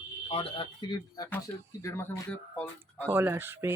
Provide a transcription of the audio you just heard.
আর 1 থেকে 1 মাসের কি 1.5 মাসের মধ্যে ফল ফল আসবে।